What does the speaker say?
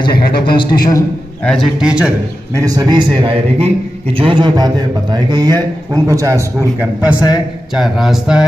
As a head of the institution, as a teacher, मेरी सभी से राय रहेगी कि जो जो बातें बताई गई है उनको, चाहे स्कूल कैंपस है, चाहे रास्ता है।